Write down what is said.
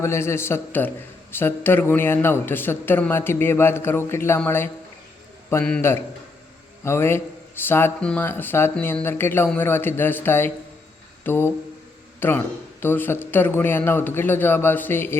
છે 17. 17 ગુણ્યા 9, તો 17માંથી 2 બાદ કરો, કેટલા મળે? 15. હવે 7માં, 7ની અંદર કેટલા ઉમેરવાથી 10 થાય? તો 3. તો 17 ગુણ્યા 9, તો કેટલો જવાબ આવશે?